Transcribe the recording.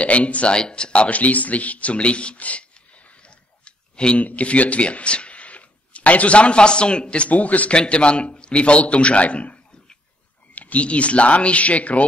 Der Endzeit aber schließlich zum Licht hingeführt wird. Eine Zusammenfassung des Buches könnte man wie folgt umschreiben. Die islamische